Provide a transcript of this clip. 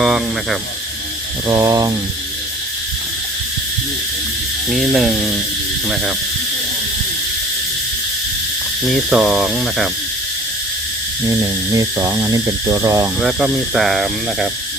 องนะครับ รอง มีหนึ่งนะครับ มีสองนะครับ มีหนึ่งมีสองอันนี้เป็นตัวรอง แล้วก็มีสามนะครับ